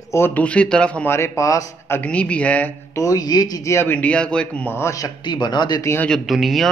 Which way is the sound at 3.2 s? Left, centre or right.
Left.